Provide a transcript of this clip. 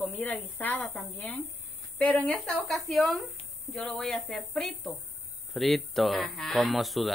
Comida guisada también. Pero en esta ocasión yo lo voy a hacer frito. Frito, Ajá. Como